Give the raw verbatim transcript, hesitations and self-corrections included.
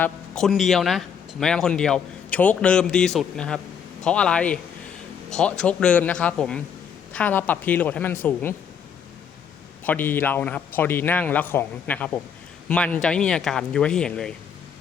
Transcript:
คนเดียวนะ ผมแนะนำคนเดียว โช้คเดิมดีสุดนะครับ เพราะอะไร เพราะโช้คเดิมนะครับผม ถ้าเราปรับ preload ให้มันสูง พอดีเรานะครับ พอดีนั่งแล้วของนะครับผม มันจะไม่มีอาการย้วยให้เห็นเลย